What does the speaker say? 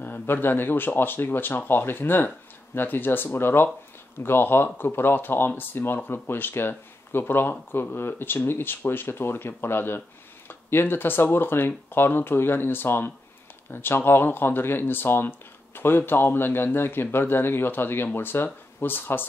Birdaniga o'sha ochlik va chanqoqlikni natijasi o'laroq goho ko'proq taom iste'mol qilib qo'yishga, ko'proq ichimlik ichib qo'yishga to'g'ri kelib qoladi. Endi tasavvur qiling, qorni to'ygan inson, chanqog'ini qondirgan inson to'yib taomlangandan keyin birdaniga yotadigan bo'lsa, bu.